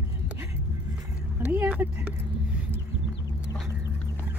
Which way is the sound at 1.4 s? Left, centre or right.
Centre.